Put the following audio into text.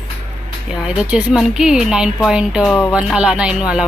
Yeah, ఇది వచ్చేసి మనకి 9.1 అలా 9 అలా.